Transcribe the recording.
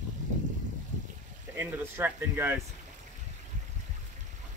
The end of the strap then goes.